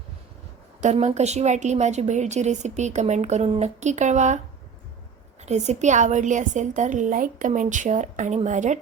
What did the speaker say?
तर मग कशी वाटली माझी भेळची रेसिपी कमेंट करून नक्की कळवा. रेसिपी आवडली असेल तर like, comment, share आणि माझ्या.